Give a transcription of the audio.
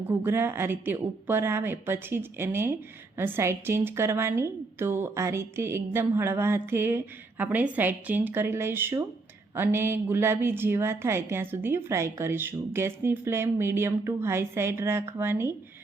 ઘૂઘરા આ રીતે ઉપર આવે પછી જ એને સાઈડ ચેન્જ કરવાની. તો આ રીતે એકદમ હળવા હાથે આપણે સાઈડ ચેન્જ કરી લઈશું અને ગુલાબી જેવા થાય ત્યાં સુધી ફ્રાય કરીશું. ગેસની flame medium to high side રાખવાની.